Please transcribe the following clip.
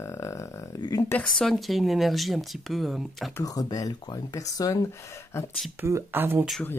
Une personne qui a une énergie un petit peu, un peu rebelle, quoi. Une personne un petit peu aventurière.